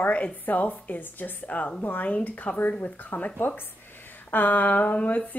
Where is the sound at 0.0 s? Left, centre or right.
Left.